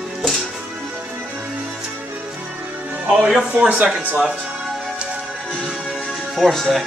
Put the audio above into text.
Oh, you have 4 seconds left. 4 seconds.